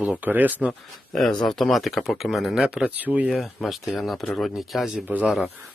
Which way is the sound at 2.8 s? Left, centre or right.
Right.